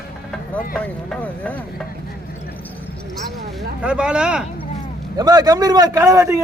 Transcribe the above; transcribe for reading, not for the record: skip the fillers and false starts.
அடப்பாங்க, என்னடா இது? ஏய் பாலா. ஏம்மா கம்மிருமா களை வெட்டிங்க.